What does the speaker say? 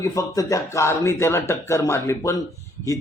की फक्त त्या कारनी त्याला टक्कर मारली, पण.